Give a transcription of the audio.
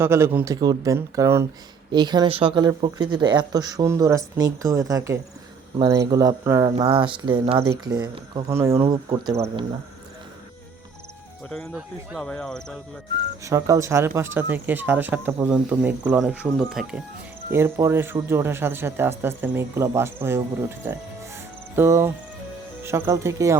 সকালে ঘুম থেকে উঠবেন, কারণ এইখানে সকালের প্রকৃতিটা এত সুন্দর আর স্নিগ্ধ হয়ে থাকে, মানে এগুলো আপনারা না আসলে না দেখলে কখনোই অনুভব করতে পারবেন না। ওটা কিন্তু পিছলা ভাইয়া, ওইটা উঠলে। সকাল 5:30 থেকে 7:30 পর্যন্ত মেঘগুলো অনেক সুন্দর থাকে। এরপরে সূর্য ওঠার সাথে সাথে আস্তে আস্তে মেঘগুলো বাষ্প হয়ে উপরে উঠে যায়। তো সকাল থেকেই।